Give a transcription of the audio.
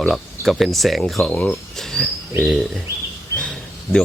หรอกก็เป็นแสงของ ดวง